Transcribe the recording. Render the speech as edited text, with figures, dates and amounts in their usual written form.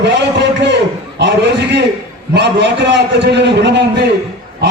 వేల కోట్లు ఆ రోజుకి మా డ్వాక్రా అక్క చెల్లెలు రుణం ఉంది.